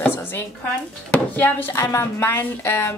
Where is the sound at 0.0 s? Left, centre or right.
Left.